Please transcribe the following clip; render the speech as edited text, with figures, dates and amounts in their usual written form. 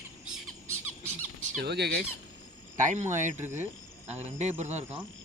சரி, okay guys, time ஆகிட்டுருக்கு. நாங்கள் ரெண்டே பேர் தான் இருக்கோம்.